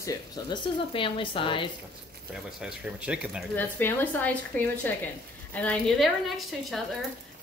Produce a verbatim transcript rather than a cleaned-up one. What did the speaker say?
Soup. So this is a family size. That's family size cream of chicken there. That's family size cream of chicken. And I knew they were next to each other.